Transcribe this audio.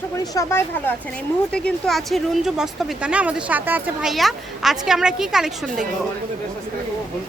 আশা করি সবাই ভালো আছেন। এই মুহূর্তে কিন্তু আছি রঞ্জু বস্ত্রবিতানে, আমাদের সাথে আছে ভাইয়া। আজকে আমরা কি কালেকশন দেখব?